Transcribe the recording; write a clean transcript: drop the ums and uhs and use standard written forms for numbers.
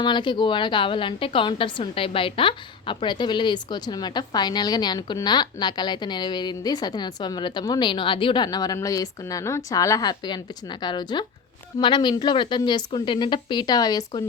వాళ్ళకి గువ్వాడ కావాలంటే కౌంటర్స్ ఉంటాయి బయట, అప్పుడైతే వెళ్ళి తీసుకోవచ్చు అనమాట. ఫైనల్గా నేను అనుకున్న నాకు అలా అయితే నెరవేరింది సత్యనారాయణ స్వామి వ్రతము. నేను అది కూడా అన్నవరంలో చేసుకున్నాను. చాలా హ్యాపీగా అనిపించింది నాకు ఆ రోజు. మనం ఇంట్లో వ్రతం చేసుకుంటే ఏంటంటే పీట వేసుకొని.